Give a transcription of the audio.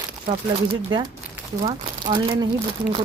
शॉपला व्हिजिट द्या किंवा ऑनलाईनही बुकिंग करू.